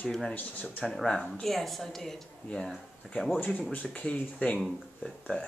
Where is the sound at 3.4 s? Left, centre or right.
Left.